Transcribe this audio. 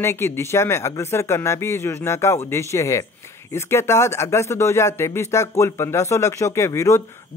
की दिशा में अग्रसर करना भी इस योजना का उद्देश्य है। इसके तहत अगस्त 2023 तक कुल 1500 लक्ष्यों के विरुद्ध।